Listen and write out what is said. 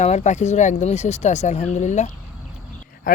আমার পাখি জোড়া একদমই সুস্থ আছে আলহামদুলিল্লাহ। আর